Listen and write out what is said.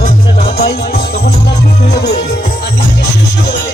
সেটা না পাই, তখন আমরা খুব ভেঙে পড়ি আর নিজেকে শেষ করে।